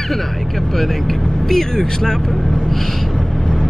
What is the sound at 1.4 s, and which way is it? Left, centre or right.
Speech, centre.